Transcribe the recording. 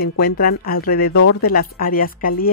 Se encuentran alrededor de las áreas calientes.